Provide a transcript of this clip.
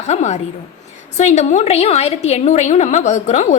மாறிடும். ஸோ இந்த மூன்றையும் 1800ஐயும் நம்ம வகுக்கிறோம்.